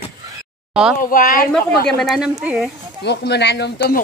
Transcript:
Oh. Ai, mau ku bagi mananom ti. Mau ku mananom tu, mau.